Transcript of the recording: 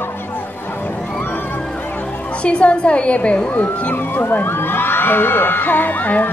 시선 사이의 배우 김동완님, 배우 하다영.